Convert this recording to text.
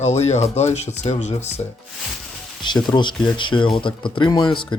Але я гадаю, що це вже все. Ще трошки, якщо я його так потримаю, скоріше.